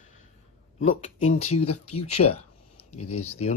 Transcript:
Look into the future. It is the